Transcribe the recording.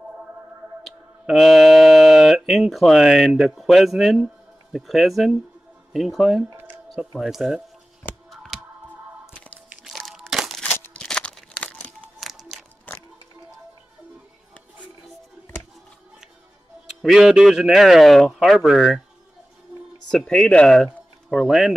Incline, Duquesne, Incline? Something like that. Rio de Janeiro, Harbor, Cepeda, Orlando.